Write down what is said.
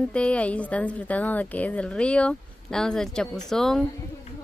Ahí están disfrutando de que es el río, damos el chapuzón.